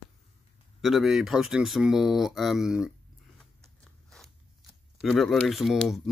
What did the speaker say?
Going to be posting some more, going to be uploading some more.